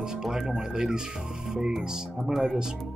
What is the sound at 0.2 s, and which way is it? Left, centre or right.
Speech, centre.